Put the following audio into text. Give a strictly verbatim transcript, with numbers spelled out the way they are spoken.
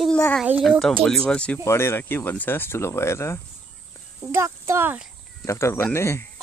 अन्त भोलि पर्सि पढेर के भन्छस् ठुलो भएर? डाक्टर। डाक्टर बन्ने?